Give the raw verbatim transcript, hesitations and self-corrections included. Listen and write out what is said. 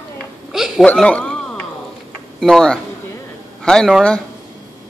What? No. Nora. Hi, Nora.